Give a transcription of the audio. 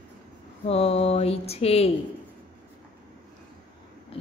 હોય છે.